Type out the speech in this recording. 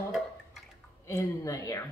In there.